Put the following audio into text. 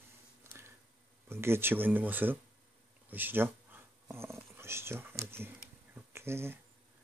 번개 치고 있는 모습 보이시죠? 보시죠? 여기 이렇게.